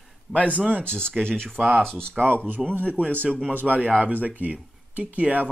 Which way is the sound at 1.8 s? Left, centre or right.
Centre.